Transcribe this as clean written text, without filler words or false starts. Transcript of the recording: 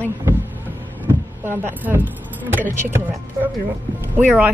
When I'm back home, I'll get a chicken wrap. We are.